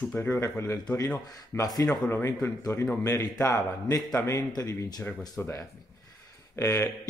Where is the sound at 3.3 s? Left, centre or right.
Left.